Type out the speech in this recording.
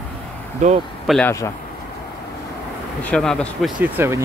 До пляжа. Еще надо спуститься вниз.